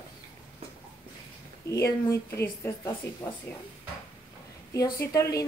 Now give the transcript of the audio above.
Y es muy triste esta situación. Diosito lindo.